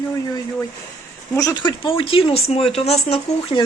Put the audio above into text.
Ой-ой-ой. Может, хоть паутину смоет. У нас на кухне.